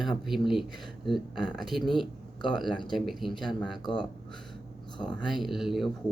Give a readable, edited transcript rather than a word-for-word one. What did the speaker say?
นะครับพรีเมียร์ลีก อาทิตย์นี้ก็หลังจากเบรกทีมชาติมาก็ ขอให้ลิเวอร์พูล